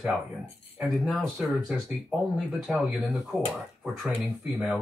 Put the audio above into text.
Battalion, and it now serves as the only battalion in the Corps for training female.